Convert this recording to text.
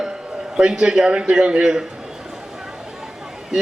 ಪಂಚ ಗ್ಯಾರಂಟಿಗಳನ್ನು ಹೇಳಿದರು.